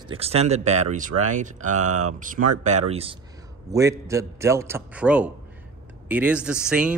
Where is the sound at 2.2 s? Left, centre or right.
Right.